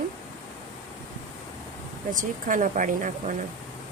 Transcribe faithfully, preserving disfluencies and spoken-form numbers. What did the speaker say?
પછી ખાના પાડી નાખવાના.